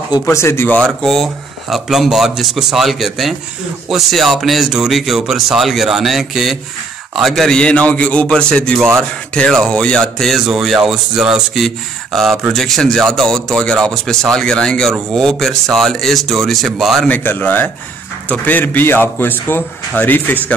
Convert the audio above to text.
ऊपर से दीवार को प्लम बॉब जिसको साल कहते हैं, उससे आपने इस डोरी के ऊपर साल गिराना है कि अगर ये ना हो कि ऊपर से दीवार टेढ़ा हो या तेज़ हो या उस ज़रा उसकी प्रोजेक्शन ज़्यादा हो, तो अगर आप उस पर साल गिराएंगे और वो फिर साल इस डोरी से बाहर निकल रहा है तो फिर भी आपको इसको रीफिक्स करना।